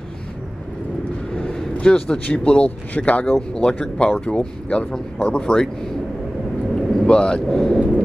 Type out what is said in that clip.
Just a cheap little Chicago electric power tool. Got it from Harbor Freight. But